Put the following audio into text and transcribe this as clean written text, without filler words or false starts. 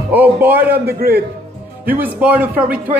Oh, Barnum the Great. He was born on February